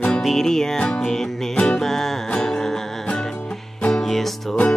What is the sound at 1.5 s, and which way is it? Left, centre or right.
Music, left.